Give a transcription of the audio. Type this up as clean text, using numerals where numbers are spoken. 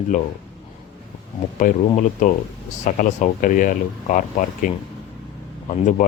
లో 30 రూములతో సకల సౌకర్యాలు, కార్ పార్కింగ్ అందుబాటులో.